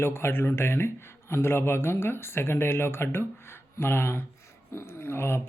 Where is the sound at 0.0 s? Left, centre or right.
Left.